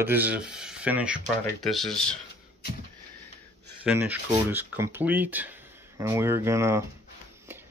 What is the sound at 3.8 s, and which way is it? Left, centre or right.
Speech, centre.